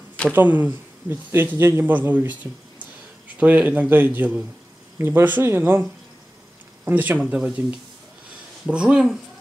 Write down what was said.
Потом эти деньги можно вывести, что я иногда и делаю. Небольшие, но зачем отдавать деньги? Буржуем.